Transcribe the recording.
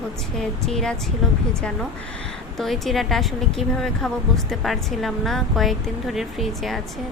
হচ্ছে চিড়া ছিল ভেজানো। তো এই চিড়াটা আসলে কিভাবে খাবো বুঝতে পারছিলাম না, কয়েকদিন ধরে ফ্রিজে আছে।